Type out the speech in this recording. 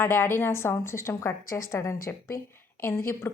మా డాడీ నా sound system cut చేస్తాడని చెప్పి ఎందుకు ఇప్పుడు.